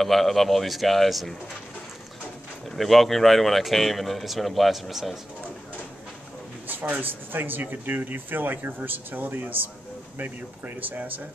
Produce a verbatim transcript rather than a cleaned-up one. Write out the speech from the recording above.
I, lo- I love all these guys, and they welcomed me right when I came, and it's been a blast ever since. As far as the things you could do, do you feel like your versatility is maybe your greatest asset?